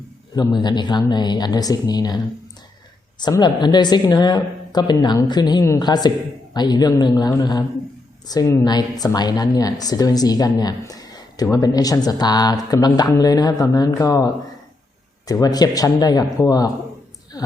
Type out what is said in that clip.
ร่วมมือกันอีกครั้งใน Under Siege นี้นะ สำหรับ Under Siege นะฮะก็เป็นหนังขึ้นหิ้งคลาสสิกไปอีกเรื่องหนึ่งแล้วนะครับ ซึ่งในสมัยนั้นเนี่ยสตีเวนซีกัลเนี่ย ถือว่าเป็น action star กำลังดังเลยนะครับ ตอนนั้นก็ ถือว่าเทียบชั้นได้กับพวก